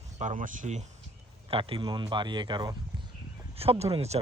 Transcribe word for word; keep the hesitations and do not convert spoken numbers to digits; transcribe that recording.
বারোমাসি, কাটিমন, বাড়ি এগারো, সব ধরনের চারা।